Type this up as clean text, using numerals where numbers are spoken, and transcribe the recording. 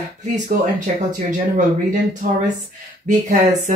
Please go and check out your general reading, Taurus, because